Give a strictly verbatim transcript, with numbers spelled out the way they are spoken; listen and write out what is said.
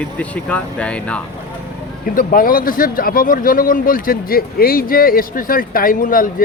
নির্দেশিকা দেয় না। কিন্তু বাংলাদেশের আপামর জনগণ বলছেন যে এই যে স্পেশাল ট্রাইব্যুনাল যে।